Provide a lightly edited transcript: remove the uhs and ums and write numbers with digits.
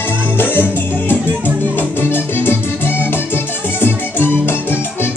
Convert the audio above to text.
Vení, vení.